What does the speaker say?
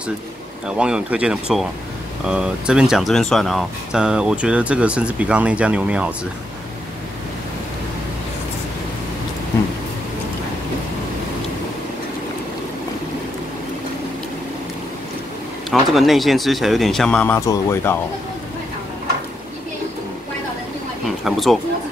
吃，网友推荐的不错哦。这边讲这边算了哦。我觉得这个甚至比刚刚那家牛面好吃。然后这个内馅吃起来有点像妈妈做的味道哦。很不错。